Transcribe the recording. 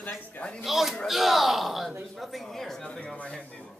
Oh, God! There's nothing here. There's nothing on my hands either.